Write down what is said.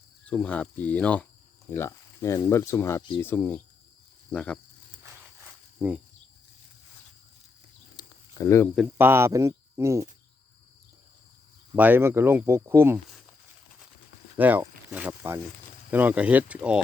ซุม 5 ปีเนาะ นี่ล่ะ แม่นเบิดซุม 5 ปีซุมนี้นะครับ นี่ ก็เริ่มเป็นป่าเป็นนี่ ใบมันก็ลงปกคลุมแล้วนะครับ ป่านนี้ จักหน่อยก็เห็ดออก